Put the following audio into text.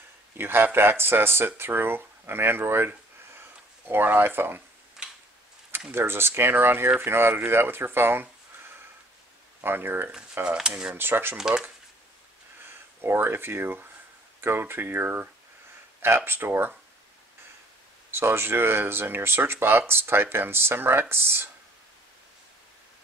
You have to access it through an Android or an iPhone. There's a scanner on here if you know how to do that with your phone, on your in your instruction book, or if you go to your app store. So all you do is in your search box type in Simrex.